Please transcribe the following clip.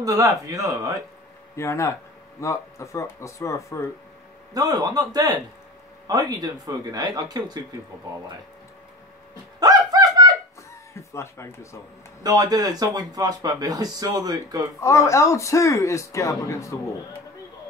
On the left, you know that, right? Yeah, I know. No, I throw a fruit. No, I'm not dead. I hope you didn't throw a grenade. I killed two people, by the way. Ah, flashbang! Flashbang yourself. No, I didn't. Someone flashbanged me. I saw it go. Oh, L2 is get up against the wall.